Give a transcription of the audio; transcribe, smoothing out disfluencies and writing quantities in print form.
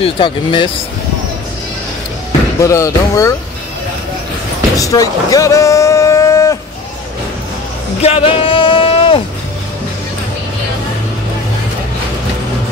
Was talking mess. But don't worry. Straight gutter! Gutter!